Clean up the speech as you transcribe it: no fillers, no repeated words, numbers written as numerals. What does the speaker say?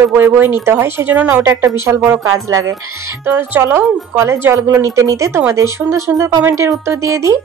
বয়ে বয়ে নিতে হয়, সেজন্য না ওটা একটা বিশাল বড় কাজ লাগে। তো চলো কলের জলগুলো নিতে নিতে তোমাদের সুন্দর সুন্দর কমেন্টের উত্তর দিয়ে দিই।